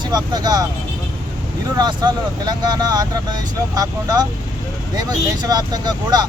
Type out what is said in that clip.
దేశవ్యాప్తంగా ఇరు రాష్ట్రాల్లో తెలంగాణ, ఆంధ్రప్రదేశ్లో కాకుండా దేశవ్యాప్తంగా కూడా.